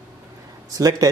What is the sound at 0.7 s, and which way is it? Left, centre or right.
Speech, right.